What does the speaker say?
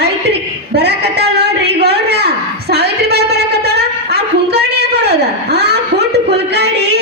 ಸಾವಿತ್ರಿ ಬರಕತ್ತಾಳ ನೋಡ್ರಿ ಗೌಡ್ರ. ಸಾವಿತ್ರಿಬಾಯಿ ಬರಕತ್ತಾಳ, ಆ ಕುಲಕರ್ಣಿ ಕೊಡೋದ? ಆ ಕುಂಟ್ ಕುಲ್ಕರ್ಣಿ.